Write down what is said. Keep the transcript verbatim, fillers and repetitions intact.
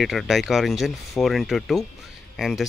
Liter Dicar engine, four into two, and this.